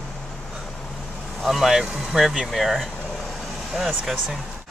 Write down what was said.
On my rearview mirror. That's disgusting.